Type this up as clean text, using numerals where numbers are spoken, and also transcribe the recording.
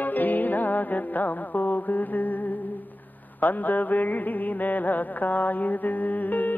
வீணாகத்தான் போகுது அந்த வெள்ளி நில காயுது.